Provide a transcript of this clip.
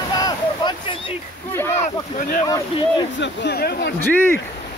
Patrzcie, dzik, kurwa! To nie ma dzik, Dzik!